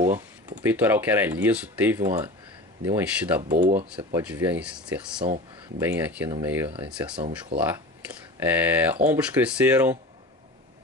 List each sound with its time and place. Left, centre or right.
0.0 s speech: centre
3.5 s speech: right
3.8 s speech: centre
5.2 s speech: right
5.8 s speech: centre
7.2 s speech: right
8.4 s speech: centre